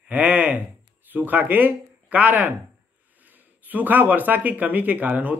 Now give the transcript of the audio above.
हैं। सूखा के कारण। सूखा वर्षा की कमी के कारण होता।